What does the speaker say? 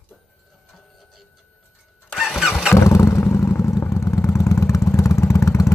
(no speech)